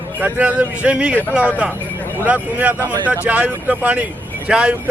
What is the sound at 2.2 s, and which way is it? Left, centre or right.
Speech, centre.